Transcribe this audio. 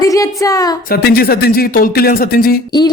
അച്ഛാ. സത്യഞ്ചി സത്യഞ്ചി, തോൽക്കില്ല സത്യഞ്ചി.